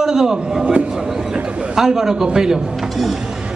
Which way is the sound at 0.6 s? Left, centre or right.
Right.